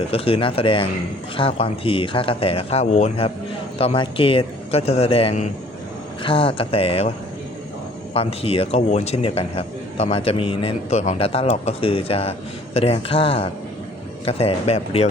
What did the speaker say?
ก็คือหน้าแสดงค่าความถี่ ค่ากระแสและค่าโวลต์ครับ ต่อมา gauge ก็จะแสดง ค่ากระแส ความถี่แล้วก็โวลต์เช่นเดียวกันครับ ต่อมาจะมีในส่วนของ Data Log ก็คือจะแสดงค่า กระแสแบบเรียล